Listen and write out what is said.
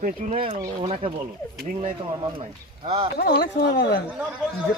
পেছনে ওনাকে বলো, লিঙ্ক নাই তোমার মাল নাই। অনেক সময় পাবেন।